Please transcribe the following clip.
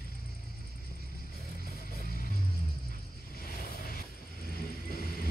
(no speech)